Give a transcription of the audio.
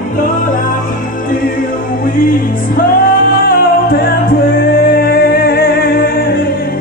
All I can do is hope and pray.